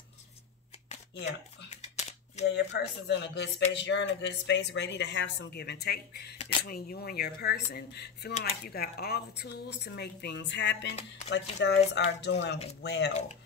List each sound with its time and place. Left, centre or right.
1.2 s camera: left
2.4 s speech: left